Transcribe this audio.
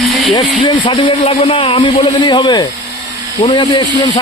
Experience certificate লাগবে না, আমি বলে দিলেই হবে। কোনো ইয়াতে এক্সপিরিয়েন্স।